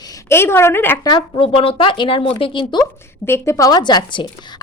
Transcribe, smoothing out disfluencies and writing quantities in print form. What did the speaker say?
এই ধরনের একটা প্রবণতা এনার মধ্যে কিন্তু দেখতে পাওয়া যাচ্ছে।